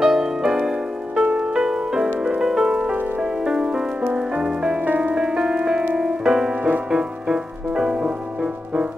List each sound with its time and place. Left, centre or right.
0.0 s music: centre
4.8 s music: right
5.1 s music: centre